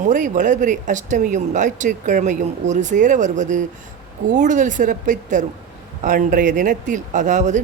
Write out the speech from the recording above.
முறை வளர்பிறை அஷ்டமியும் ஞாயிற்றுக்கிழமையும் ஒரு சேர வருவது கூடுதல் சிறப்பை தரும். அன்றைய தினத்தில், அதாவது